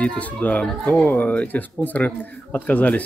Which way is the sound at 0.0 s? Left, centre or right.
Left.